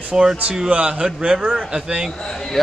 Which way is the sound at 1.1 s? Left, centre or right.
Centre.